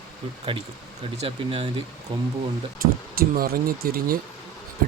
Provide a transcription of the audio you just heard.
കടിക്കും. കടിച്ചാൽ പിന്നെ അതിന്റെ കൊമ്പ് കൊണ്ട് ചുറ്റി മറിഞ്ഞ് തിരിഞ്ഞ്.